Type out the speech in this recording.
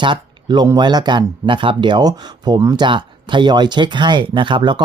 ดๆลงไว้แล้วกันนะครับ เดี๋ยวผมจะทยอยเช็คให้นะครับแล้วก็